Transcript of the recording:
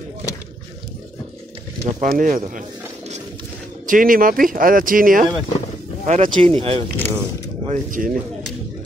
Japan هذا. تشيني ما في؟ هذا تشيني ها؟ هذا تشيني. أيوه. هذا تشيني.